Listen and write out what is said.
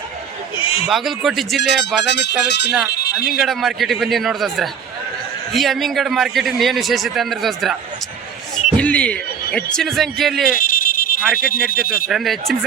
ಬಾಗಲಕೋಟೆ ಜಿಲ್ಲೆಯ ಬಾದಾಮಿ ತಾಲೂಕಿನ ಅಮೀನಗಡ ಮಾರ್ಕೆಟಿಗೆ ಬಂದೀವಿ ನೋಡಿ ದೋಸ್ತ್ರ. ಈ ಅಮೀನಗಡ ಮಾರ್ಕೆಟಿಂದ ಏನು ವಿಶೇಷತೆ ಅಂದ್ರೆ ದೋಸ್ತ್ರ, ಇಲ್ಲಿ ಹೆಚ್ಚಿನ ಸಂಖ್ಯೆಯಲ್ಲಿ ಮಾರ್ಕೆಟ್ ನಡೀತೈತೆ ದೋಸ್ತ್ರ. ಅಂದ್ರೆ ಹೆಚ್ಚಿನ.